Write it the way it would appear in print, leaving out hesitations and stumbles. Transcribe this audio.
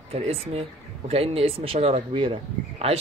كان اسمي وكأني اسم شجرة كبيرة. عايش.